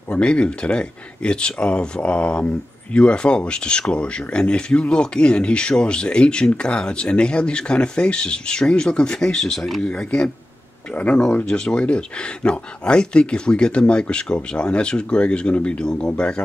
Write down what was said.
Or maybe even today. It's of UFOs disclosure. And if you look in, he shows the ancient gods, and they have these kind of faces, strange looking faces. I don't know, just the way it is. Now, I think if we get the microscopes out, and that's what Greg is going to be doing, going back